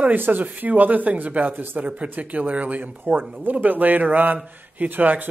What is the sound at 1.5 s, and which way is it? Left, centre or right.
Speech, right.